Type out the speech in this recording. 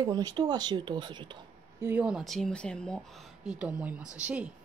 後の人がシュートをするというようなチーム戦もいいと思いますし。